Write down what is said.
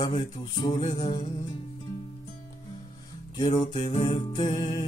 Dame tu soledad, quiero tenerte.